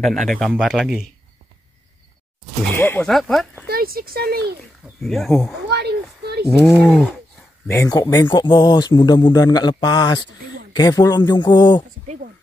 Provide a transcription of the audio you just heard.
Dan ada gambar lagi. What was that, Pat? 36 centimeters. Oh. The whiting's 36 Bengkok-bengkok, bos. Mudah-mudahan nggak lepas. Careful, Om Jungko. That's a big one.